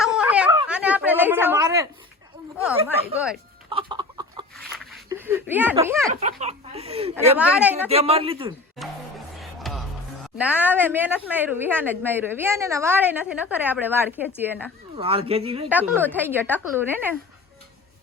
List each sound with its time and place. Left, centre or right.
0.0 s a sound: centre
3.7 s chicken: centre
4.5 s a sound: centre
6.1 s speech: centre
7.3 s a woman's voice: centre
7.9 s speech: centre
8.8 s music: centre
10.3 s a woman's voice: centre
15.0 s speech: centre
15.7 s a woman's voice: centre